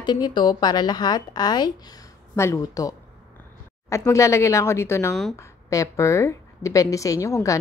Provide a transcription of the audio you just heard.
Ito para lahat ay maluto. At maglalagay lang ako dito ng pepper. Depende sa inyo kung gaano.